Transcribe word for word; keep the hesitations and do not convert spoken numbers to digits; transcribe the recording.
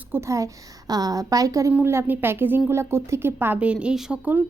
কোথায়, পাইকারি মূল্যে আপনি প্যাকেজিংগুলো কোত্থেকে পাবেন, এই সকল।